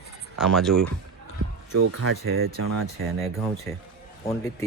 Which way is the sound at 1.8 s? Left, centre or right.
Right.